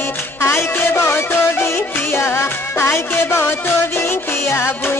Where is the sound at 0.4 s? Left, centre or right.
Left.